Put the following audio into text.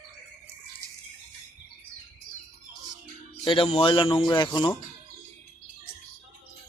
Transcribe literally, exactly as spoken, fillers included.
এটা ময়লা নোংরা এখনো।